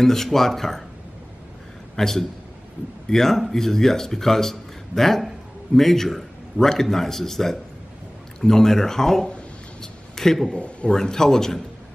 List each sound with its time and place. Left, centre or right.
0.0 s a man's voice: centre
2.0 s a man's voice: centre
9.8 s a sound: centre
10.5 s speech: left
11.0 s a man's voice: centre